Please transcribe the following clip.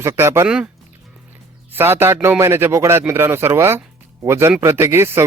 शकता आपण, 7, 8, 9 महिन्याच्या बोकडा आहेत मित्रांनो सर्व. वजन प्रत्येकी.